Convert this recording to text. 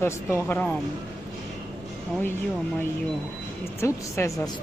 За 100 грам. Ой, ё-моё. І тут все за 100.